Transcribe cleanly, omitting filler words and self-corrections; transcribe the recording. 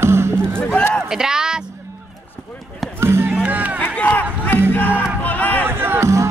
Detrás.